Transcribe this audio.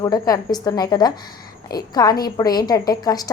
కూడా కనిపిస్తున్నాయి కదా. కానీ ఇప్పుడు ఏంటంటే కష్టాలు.